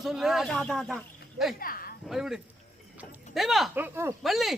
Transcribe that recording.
சொல்லு. அதான் அதான் அதான். ஏய், வழி விடு. தெய்வா, வள்ளி.